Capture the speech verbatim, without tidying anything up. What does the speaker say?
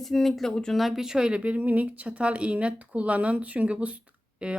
Kesinlikle ucuna bir şöyle bir minik çatal iğne kullanın. Çünkü bu e,